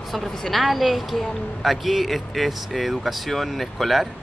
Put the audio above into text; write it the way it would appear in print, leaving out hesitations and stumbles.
¿Son profesionales? Aquí es educación escolar.